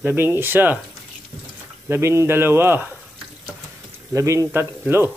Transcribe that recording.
11, 12, 13.